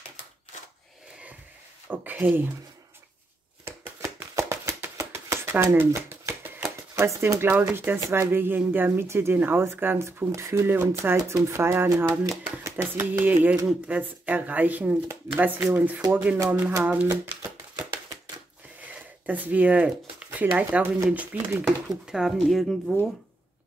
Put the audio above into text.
Okay. Spannend. Trotzdem glaube ich, dass, weil wir hier in der Mitte den Ausgangspunkt Fülle und Zeit zum Feiern haben, dass wir hier irgendwas erreichen, was wir uns vorgenommen haben, dass wir vielleicht auch in den Spiegel geguckt haben irgendwo.